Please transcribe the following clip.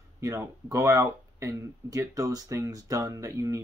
You know, go out and get those things done that you need.